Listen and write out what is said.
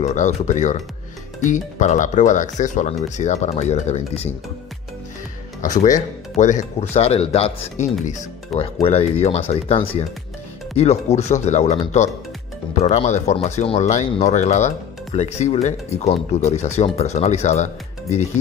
Grado superior y para la prueba de acceso a la universidad para mayores de 25. A su vez, puedes cursar el DATS English o Escuela de Idiomas a Distancia y los cursos del Aula Mentor, un programa de formación online no reglada, flexible y con tutorización personalizada dirigida.